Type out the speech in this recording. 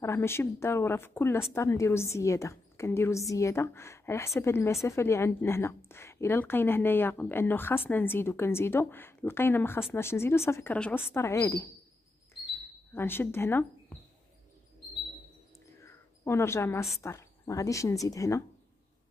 راه ماشي بالضرورة في كل سطر نديرو الزيادة، كنديرو الزيادة على حسب هاد المسافة اللي عندنا هنا. الا لقينا هنايا بانه خاصنا نزيدو كنزيدو، لقينا ما خاصناش نزيدو صافي كنرجعو السطر عادي. غنشد هنا ونرجع مع السطر، ما غاديش نزيد هنا.